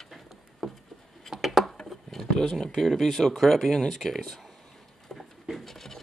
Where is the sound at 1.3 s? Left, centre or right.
Centre.